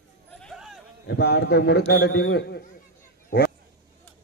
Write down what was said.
இப்ப அடுத்த முடுக்காடு டீம்.